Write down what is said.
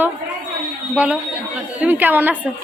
বলো, তুমি কেমন আছো?